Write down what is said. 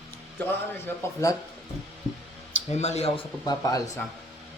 Tsaka ano siya, pa-flat. May mali ako sa pagpapaalsa.